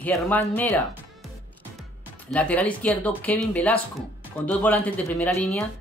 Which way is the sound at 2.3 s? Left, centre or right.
Centre.